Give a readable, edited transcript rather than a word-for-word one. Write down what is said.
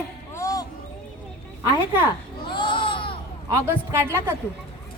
आहे का? ऑगस्ट काढला का तू?